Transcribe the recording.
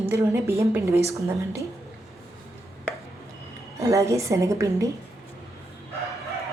ఇందులోనే బియ్యం పిండి వేసుకుందామండి. అలాగే శనగపిండి.